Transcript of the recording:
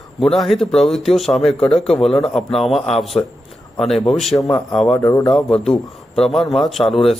ગુનાહિત પ્રવૃત્તિઓ સામે કડક વલણ અપનાવવામાં આવશે અને ભવિષ્યમાં આવા દરોડા વધુ પ્રમાણમાં ચાલુ રહેશે.